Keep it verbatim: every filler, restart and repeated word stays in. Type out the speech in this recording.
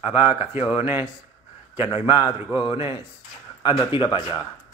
A vacaciones, ya no hay madrugones. Anda, tira para allá.